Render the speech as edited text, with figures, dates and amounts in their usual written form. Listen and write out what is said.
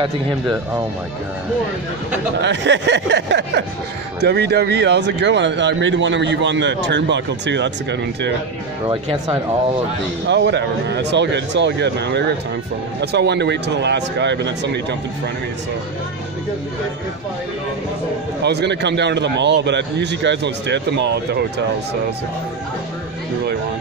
Expecting him to. Oh my god. WWE, that was a good one. I made the one where you won the turnbuckle too. That's a good one too. Bro, I can't sign all of these. Oh, whatever, man. It's all good. It's all good, man. Whatever you have time for. That's why I wanted to wait till the last guy, but then somebody jumped in front of me, so. I was gonna come down to the mall, but I usually guys don't stay at the mall at the hotel, so I was like, you really want.